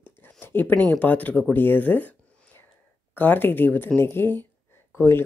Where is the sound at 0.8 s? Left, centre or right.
Left.